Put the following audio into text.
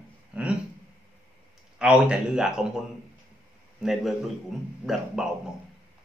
ឲ្យតែលឺអាក្រុមហ៊ុន network ដូចគ្រូដឹងបោកមក។